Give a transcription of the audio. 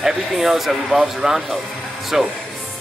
Everything else that revolves around health. So,